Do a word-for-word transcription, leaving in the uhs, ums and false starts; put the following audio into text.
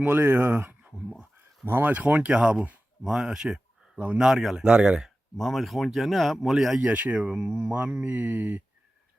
Moli Muhammed Khonke habu. Ma şey, la Nargale. Nargale. Muhammed Khonke ne? Moli ayya şey, mami.